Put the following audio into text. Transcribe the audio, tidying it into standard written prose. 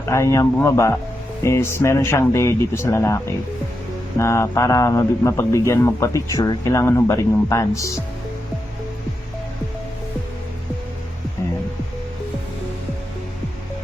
Ayaw niyang bumaba is meron siyang dare dito sa lalaki na para mapagbigyan magpa-picture, kailangan hubarin yung pants. Ayan.